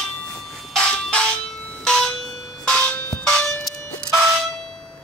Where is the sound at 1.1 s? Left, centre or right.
Centre.